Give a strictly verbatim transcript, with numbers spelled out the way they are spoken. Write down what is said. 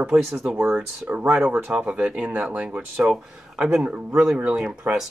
Replaces the words right over top of it in that language. So I've been really, really impressed.